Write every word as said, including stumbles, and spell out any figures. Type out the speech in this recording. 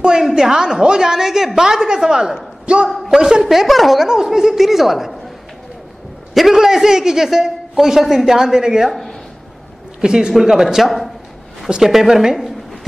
वो इम्तिहान हो जाने के बाद का सवाल है। जो क्वेश्चन पेपर होगा ना उसमें सिर्फ तीन ही सवाल है। ये बिल्कुल ऐसे ही कि जैसे कोई शख्स इम्तिहान देने गया, किसी स्कूल का बच्चा, उसके पेपर में।